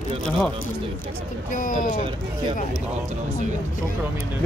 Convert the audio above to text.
Jaha. Ja, tyvärr.